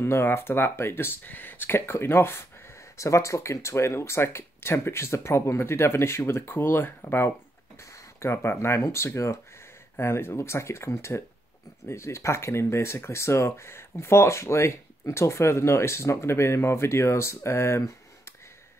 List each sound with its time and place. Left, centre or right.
0.0 s speech: left
7.8 s speech: left